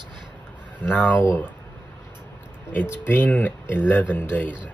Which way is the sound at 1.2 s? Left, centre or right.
Left.